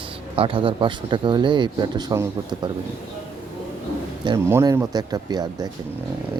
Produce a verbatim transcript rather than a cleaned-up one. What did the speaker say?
আট হাজার পাঁচশো টাকা হলে এই পেয়ারটা সংগ্রহ করতে পারবেন। এর মনের মতো একটা পেয়ার দেখেন।